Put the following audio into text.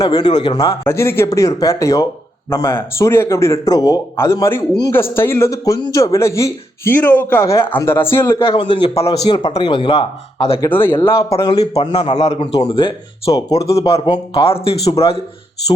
வேண்டுகோள் வைக்கிறோம்னா, ரஜினிக்கு எப்படி ஒரு பேட்டையோ, நம்ம சூர்யாவுக்கு எப்படி ரெட்ரோவோ, அது மாதிரி உங்கள் ஸ்டைல்லேருந்து கொஞ்சம் விலகி ஹீரோவுக்காக அந்த ரசிகர்களுக்காக வந்து நீங்கள் பல விஷயங்கள் பண்ணுறீங்க பார்த்தீங்களா, அதை கிட்டத்தட்ட எல்லா படங்களையும் பண்ணால் நல்லா இருக்கும்னு தோணுது. ஸோ பொறுத்தது பார்ப்போம். கார்த்திக் சுப்புராஜ்.